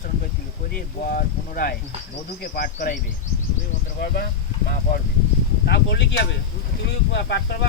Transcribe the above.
করতে হবে, করিয়ে বর পুনরায় বধূকে পাঠ করাইবে। তুমি মন্ত্র পড়বা, মা পড়বে। তা পড়লে কি হবে? তুমি পাঠ করবা।